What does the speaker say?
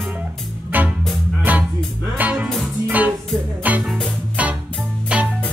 As His Majesty has said.